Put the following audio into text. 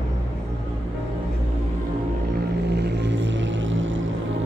(no speech)